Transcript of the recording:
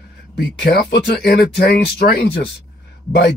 Be careful to entertain strangers by